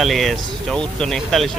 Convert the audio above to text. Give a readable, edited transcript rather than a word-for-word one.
1441.